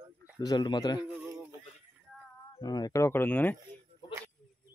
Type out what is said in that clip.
Result మాత్రం ఎక్కడో అక్కడ ఉంది కానీ.